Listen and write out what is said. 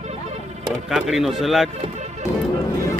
કાકડીનો salad.